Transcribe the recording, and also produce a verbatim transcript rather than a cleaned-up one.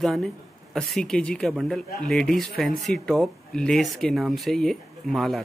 दाने अस्सी के जी का bundle, ladies fancy top lace के नाम से ये माल आता।